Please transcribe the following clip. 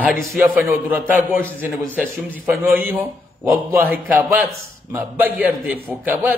Mahadisi yafanywa droite à gauche, ze négociations zifanywa iho, wallahi kapvatsi, mabailleurs de fonds, kapvatsi.